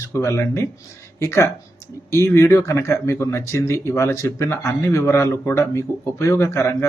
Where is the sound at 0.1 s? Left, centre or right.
Left.